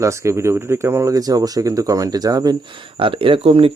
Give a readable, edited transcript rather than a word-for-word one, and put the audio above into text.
আজকে ভিডিওটি কেমন লেগেছে অবশ্যই কিন্তু কমেন্টে জানাবেন। আর এরকম।